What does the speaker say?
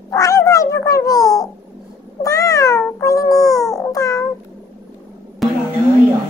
পরে গল্প করবে। দাও কোলে নেই, দাও। অন্বয়।